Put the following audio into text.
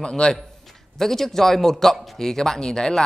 Mọi người. Với cái chiếc Joy 1 cộng thì các bạn nhìn thấy là.